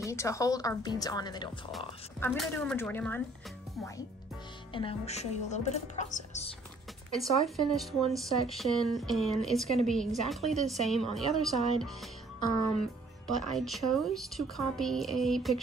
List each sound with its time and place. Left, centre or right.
0.0 s a woman's voice: centre
2.1 s a woman's voice: centre
4.7 s a woman's voice: left
7.1 s speech: centre
13.4 s speech: centre